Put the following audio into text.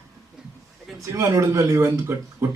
ಯಾಕಂದ್ರೆ ಸಿನಿಮಾ ನೋಡಿದ್ಮೇಲೆ ನೀವು ಒಂದು ಕೊಟ್ಟ.